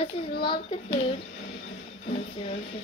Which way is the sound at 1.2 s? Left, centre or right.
Left.